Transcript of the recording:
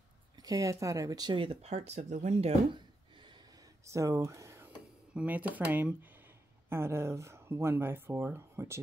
Okay, I thought I would show you the parts of the window. So we made the frame out of 1x4, which